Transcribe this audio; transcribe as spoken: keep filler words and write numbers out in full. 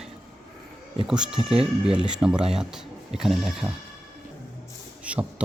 একুশ থেকে বিয়াল্লিশ নম্বর আয়াত এখানে লেখা। সপ্তম।